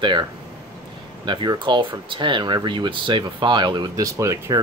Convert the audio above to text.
There. Now, if you recall from 10, whenever you would save a file, it would display the